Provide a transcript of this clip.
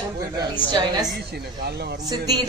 Please join us. Siddhi.